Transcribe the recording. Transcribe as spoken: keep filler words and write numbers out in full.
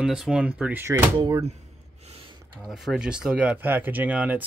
On this one, pretty straightforward. Uh, the fridge has still got packaging on it.